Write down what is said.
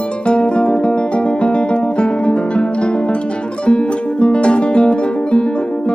(no speech)